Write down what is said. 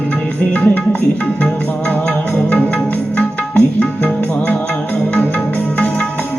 നിനക്കിഷ്ടമാണോ, ഇഷ്ടമാണോ?